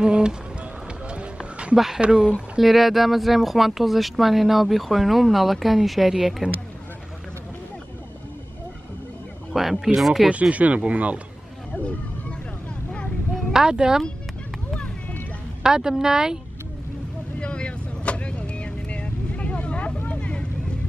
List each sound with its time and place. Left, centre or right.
0.0 s music: right
2.0 s speech: centre
2.6 s speech: centre
9.5 s a sound: centre
9.9 s speech: centre
10.5 s speech: right
11.7 s a sound: left
13.5 s speech: centre
15.6 s a woman's voice: centre
17.4 s vehicle: left